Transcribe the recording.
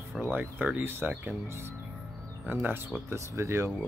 For like 30 seconds. And that's what this video will.